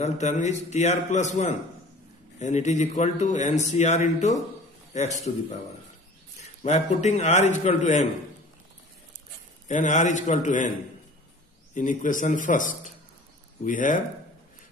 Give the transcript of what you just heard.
Term is TR plus 1 and it is equal to NCR into x to the power r. By putting R is equal to n and R is equal to n in equation first, we have